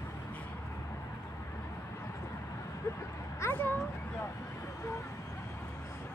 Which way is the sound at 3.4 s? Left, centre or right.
Left.